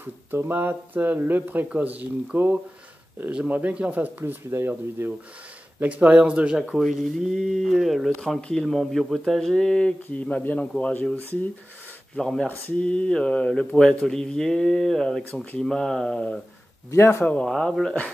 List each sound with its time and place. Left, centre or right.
0.0 s speech: right
5.8 s speech: centre
6.7 s speech: centre
8.4 s speech: centre
12.2 s speech: centre
16.9 s speech: left
17.2 s speech: centre